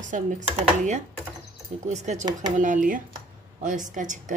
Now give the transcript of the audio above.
सब मिक्स कर लिया, बिल्कुल इसका चोखा बना लिया और इसका छिक्का।